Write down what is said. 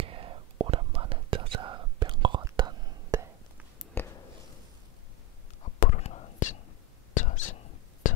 오랜만에 찾아뵌 것 같았는데 앞으로는 진짜 진짜.